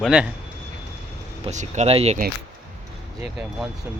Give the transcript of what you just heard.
બને પછી કરાવીએ કંઈક, જે કંઈ મોન્સૂન.